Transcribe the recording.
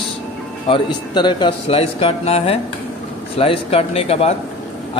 और इस तरह का स्लाइस काटना है। स्लाइस काटने के बाद।